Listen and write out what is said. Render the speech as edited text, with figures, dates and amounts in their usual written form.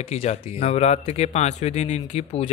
की जाती है। नवरात्र के पांचवें दिन इनकी पूजा।